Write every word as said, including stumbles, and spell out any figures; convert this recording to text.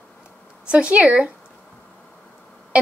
So here,